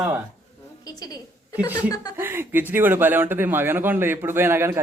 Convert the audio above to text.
కిచిడి. కిచిడి కూడా భలే ఉంటుంది. మా వినుకొండలో ఎప్పుడు పోయినా కానీ.